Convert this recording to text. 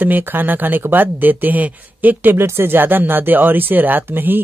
में खाना खाने के बाद देते हैं। एक टेबलेट से ज्यादा न दे और इसे रात में ही।